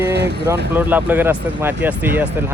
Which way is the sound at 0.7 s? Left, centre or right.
Centre.